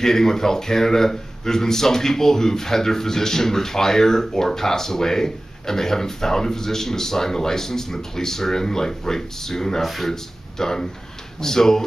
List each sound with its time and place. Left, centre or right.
0.0 s speech: centre